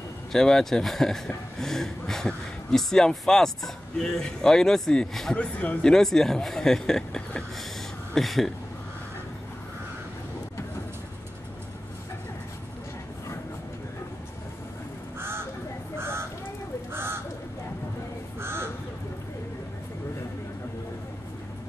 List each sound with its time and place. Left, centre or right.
0.3 s speech: centre
5.3 s speech: left
5.8 s speech: centre
8.1 s speech: centre
15.1 s crow: right
16.0 s a sound: right
16.9 s bird: right
18.4 s crow: right